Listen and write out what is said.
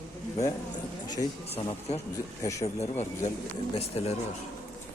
Ve şey sanatkar, güzel peşrevleri var, güzel besteleri var.